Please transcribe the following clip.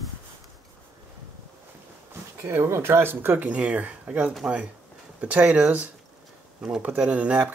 Okay, we're going to try some cooking here. I got my potatoes. I'm going to put that in a napkin.